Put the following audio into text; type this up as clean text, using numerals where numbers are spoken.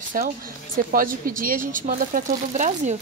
Você pode pedir e a gente manda pra todo o Brasil.